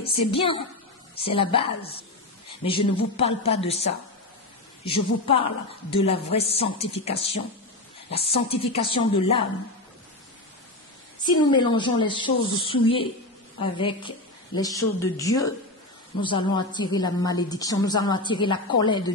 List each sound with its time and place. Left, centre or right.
0.0 s a woman's voice: centre
3.0 s a woman's voice: centre
11.5 s a woman's voice: centre